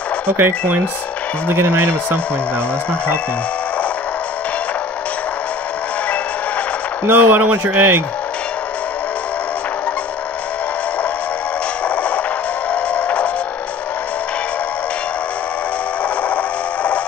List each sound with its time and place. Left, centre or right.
0.4 s speech: right
7.1 s speech: right
11.8 s music: left
16.0 s a sound: left